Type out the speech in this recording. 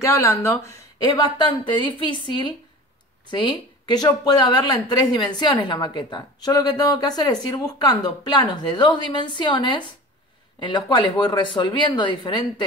Hablando, es bastante difícil, ¿sí?, que yo pueda verla en tres dimensiones la maqueta. Yo lo que tengo que hacer es ir buscando planos de dos dimensiones en los cuales voy resolviendo diferentes.